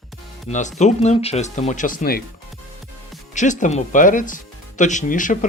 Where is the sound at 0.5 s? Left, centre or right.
Centre.